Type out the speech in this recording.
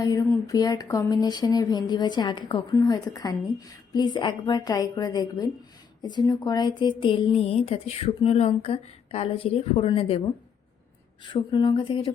এরকম বিয়ার্ড কম্বিনেশনের ভেন্ডি ভাজা আগে কখনো হয়তো খাননি, প্লিজ একবার ট্রাই করে দেখবেন। এর জন্য কড়াইতে তেল নিয়ে তাতে শুকনো লঙ্কা, কালো জিরে ফোড়নে দেব। শুকনো লঙ্কা থেকে একটু।